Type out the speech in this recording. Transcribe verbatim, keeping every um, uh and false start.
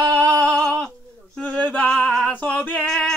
うばそび。